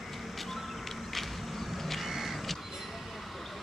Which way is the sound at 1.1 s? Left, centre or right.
Centre.